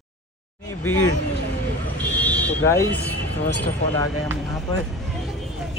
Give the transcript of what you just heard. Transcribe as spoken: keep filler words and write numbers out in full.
भीड़। तो guys first of all आ गए हम यहाँ पर।